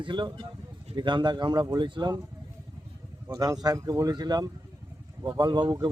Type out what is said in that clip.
ছিল বিধানদাকে আমরা বলেছিলাম, প্রধান সাহেবকে বলেছিলাম, গোপালবাবুকে।